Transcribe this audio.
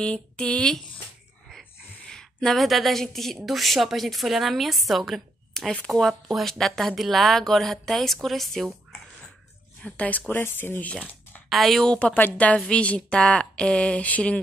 Gente, na verdade, a gente do shopping, a gente foi lá na minha sogra. Aí ficou o resto da tarde lá, agora já até escureceu. Já tá escurecendo já. Aí o papai de Davi, gente, tá.